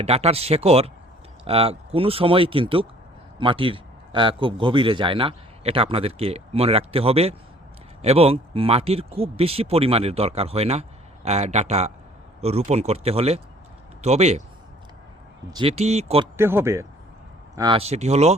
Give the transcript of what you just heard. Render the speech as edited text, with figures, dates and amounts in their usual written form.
ডাঁটার শেকড় কোনো সময় কিন্তু মাটির খুব গভীরে যায় না, এটা আপনাদেরকে মনে রাখতে হবে। এবং মাটির খুব বেশি পরিমাণের দরকার হয় না ডাঁটা রোপণ করতে হলে। তবে যেটি করতে হবে সেটি হলো